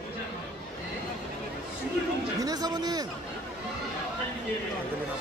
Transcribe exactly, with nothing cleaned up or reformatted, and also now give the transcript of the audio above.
미네 사모님. 안 들리나?